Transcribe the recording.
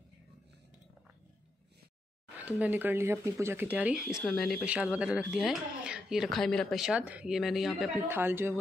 तो मैंने कर ली है अपनी पूजा की तैयारी। इसमें मैंने प्रसाद वगैरह रख दिया है, ये रखा है मेरा प्रसाद। ये मैंने यहाँ पे अपनी थाल जो है वो।